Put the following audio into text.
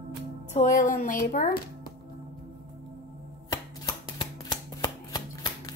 Toil and labor.